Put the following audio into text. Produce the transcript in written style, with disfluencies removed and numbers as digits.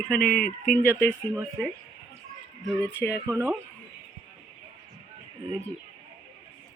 এখানে তিন জাতের সিম আছে, ধরেছে এখনো। এই যে।